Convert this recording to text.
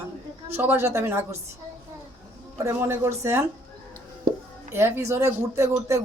সবার সাথে আমি না করছি। পরে মনে করছেন এ পিছনে ঘুরতে ঘুরতে।